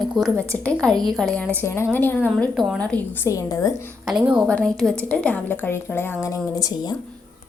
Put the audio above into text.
മണിക്കൂർ വെച്ചിട്ട് കഴുകി കളയാണ് ചെയ്യണം. അങ്ങനെയാണ് നമ്മൾ ടോണർ യൂസ് ചെയ്യേണ്ടത്. അല്ലെങ്കിൽ ഓവർനൈറ്റ് വെച്ചിട്ട് രാവിലെ കഴുകി കളയുക, അങ്ങനെ എങ്ങനെ ചെയ്യാം.